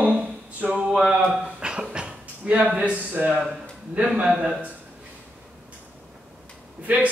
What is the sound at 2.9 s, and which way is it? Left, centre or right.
A man's voice, right.